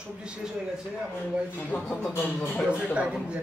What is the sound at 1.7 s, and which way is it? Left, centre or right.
Music, left.